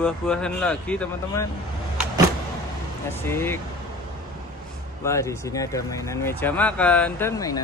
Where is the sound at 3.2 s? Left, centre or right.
Centre.